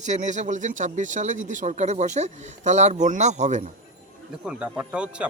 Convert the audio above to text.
এসে বলেছেন 26 সালে যদি সরকারে বসে তাহলে আর বন্যা হবে না। দেখুন, ব্যাপারটা হচ্ছে।